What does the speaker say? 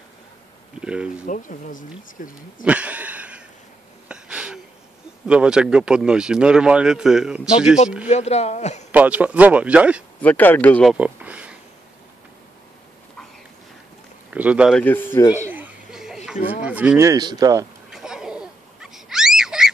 Jezu. Dobrze, brazylijskie jiu-jitsu. Zobacz, jak go podnosi. Normalnie ty. On 30. Nogi pod biodra. Patrz, patrz, zobacz, widziałeś? Za kark go złapał. Tylko że Darek jest, wiesz, zwinniejszy, tak.